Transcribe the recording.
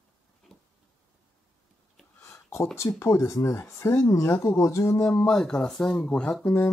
こっちっぽいですね。1250年前から1500年。